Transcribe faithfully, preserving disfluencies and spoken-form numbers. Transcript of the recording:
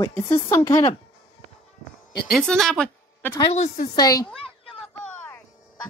Wait, is this some kind of... Isn't that what the title is to say? Welcome aboard!